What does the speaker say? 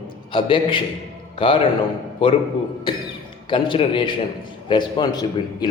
அபெக்ஷன் காரணம், பொறுப்பு, consideration, responsible.